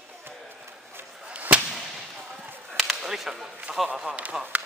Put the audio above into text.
אחורה, אחורה, אחורה.